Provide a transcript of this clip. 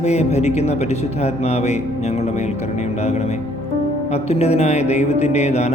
ഭരിക്കുന്ന പരിശുദ്ധാത്മാവേ, ഞങ്ങളുടെ മേൽ കരുണയുണ്ടാകണമേ. അത്യുന്നതനായ ദൈവത്തിന്റെ.